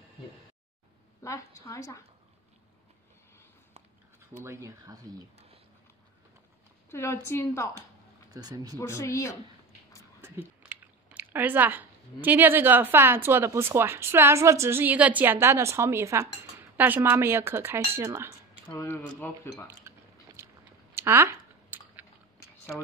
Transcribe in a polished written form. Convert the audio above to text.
来尝一下。除了硬还是硬。这叫筋道，这是米不是硬。对。儿子，今天这个饭做的不错，虽然说只是一个简单的炒米饭，但是妈妈也可开心了。还有这个高配版。啊？下。